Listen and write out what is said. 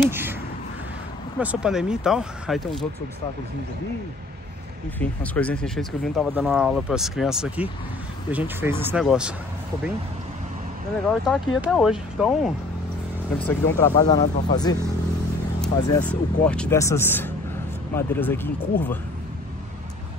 Começou a pandemia e tal, aí tem uns outros obstáculos ali, enfim, umas coisinhas que a gente fez, que o Lino tava dando uma aula para as crianças aqui e a gente fez esse negócio. Ficou bem, bem legal e tá aqui até hoje. Então, isso aqui deu um trabalho danado para fazer o corte dessas madeiras aqui em curva.